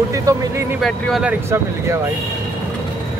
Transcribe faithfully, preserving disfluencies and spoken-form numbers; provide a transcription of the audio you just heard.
Scooty तो मिली नहीं, battery वाला रिक्शा मिल गया भाई।